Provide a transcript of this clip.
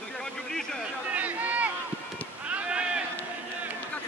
Bliżej!